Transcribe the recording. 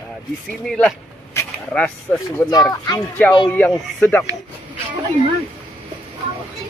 Di sinilah rasa sebenar cincau yang sedap.